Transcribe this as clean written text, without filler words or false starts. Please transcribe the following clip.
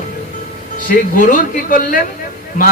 সেই গরুর কি করলেন?